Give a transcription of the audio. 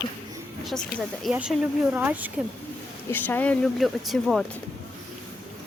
Що сказати? Я ще люблю рачки і ще я люблю оці вот.